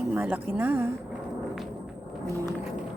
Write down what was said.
Malaki na. Ayan.